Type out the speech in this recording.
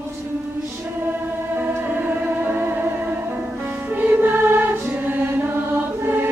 To share. Imagine a